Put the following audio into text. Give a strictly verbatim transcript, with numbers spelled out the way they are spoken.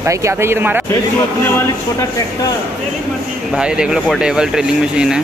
भाई क्या था ये तुम्हारा? खेत जोतने वाली छोटा ट्रैक्टर। भाई देख लो portable drilling machine है।